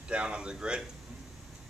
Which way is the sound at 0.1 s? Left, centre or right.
Centre.